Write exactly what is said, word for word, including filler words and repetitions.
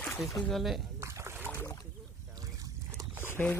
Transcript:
বেশি জলে। সে।